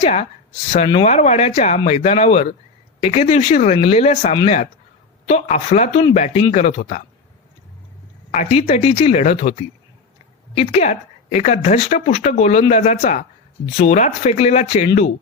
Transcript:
च्या शनिवारवाड्याच्या मैदानावर एके दिवशी रंगलेल्या सामन्यात तो अफलातून बॅटिंग करत होता. अटीतटीची लढत होती. इतक्यात एका धष्टपुष्ट गोलंदाजाचा जोरात फेकलेला चेंडू.